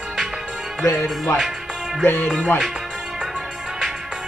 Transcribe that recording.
Red and white, red and white.